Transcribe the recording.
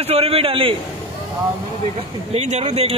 Story भी डाली। हाँ, मैंने देखा। लेकिन जरूर देख।